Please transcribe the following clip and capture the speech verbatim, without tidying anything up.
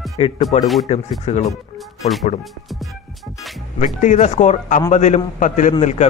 എട്ട് പടുകൂറ്റൻ സിക്സുകളും ഉൾപ്പെടും. വ്യക്തിഗത സ്കോർ അമ്പതിലും പത്തിലും നിൽക്കവെ.